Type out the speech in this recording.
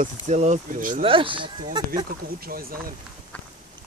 Si cijelo ostrvo, znaš? Ovdje, vidi kako vuče ovaj zelen.